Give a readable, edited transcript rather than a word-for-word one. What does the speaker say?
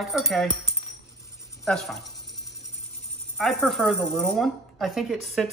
Okay, that's fine. I prefer the little one. I think it sits